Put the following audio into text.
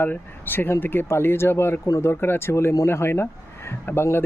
সেখান থেকে পালিয়ে যাবার কোনো দরকার আছে বলে মনে হয় না। বাংলাদেশ।